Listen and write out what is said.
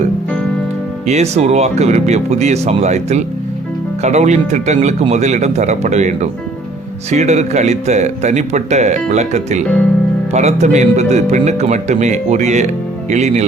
இயேசு உருவாக்க விரும்பிய புதிய சமுதாயத்தில் கடவுளின் திட்டங்களுக்கு முதலிடம் தரப்பட வேண்டும். சீடருக்கு அளித்த தனிப்பட்ட விளக்கத்தில் பரத்தமை என்பது பெண்ணுக்கு மட்டுமே உரிய இழிநிலை.